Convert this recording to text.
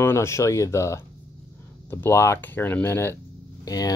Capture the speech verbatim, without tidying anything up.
I'll show you the, the block here in a minute. And